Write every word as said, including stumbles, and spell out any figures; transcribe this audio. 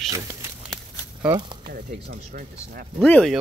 Huh? Gotta take some strength to snap. Really?